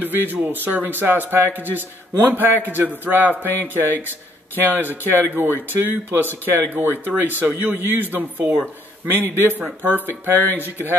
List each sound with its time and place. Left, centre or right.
0.0 s speech: right